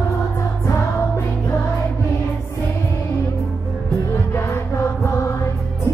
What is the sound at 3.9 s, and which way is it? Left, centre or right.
Music, left.